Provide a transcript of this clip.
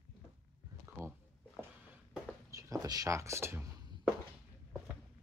Cool. Check out the shocks too.